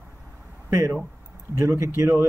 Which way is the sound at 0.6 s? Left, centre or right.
Right.